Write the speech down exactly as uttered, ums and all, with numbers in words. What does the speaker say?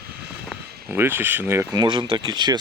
Вичищено, як можемо, так і чесно.